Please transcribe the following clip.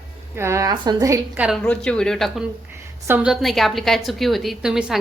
आसन जाईल, कारण रोजचे व्हिडिओ टाकून समजत नाही की आपली काय चुकी होती. तुम्ही सांग.